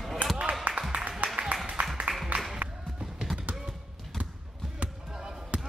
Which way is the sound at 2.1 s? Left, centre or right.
Centre.